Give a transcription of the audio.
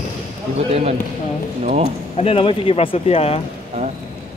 Infotainment? No. Ada namanya Vicky Prasetya. Huh?